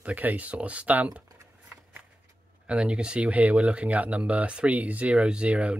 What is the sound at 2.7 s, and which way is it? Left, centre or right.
Speech, right.